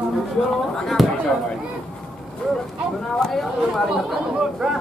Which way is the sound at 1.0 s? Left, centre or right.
Centre.